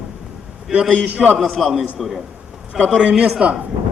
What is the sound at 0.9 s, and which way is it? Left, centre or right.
Speech, right.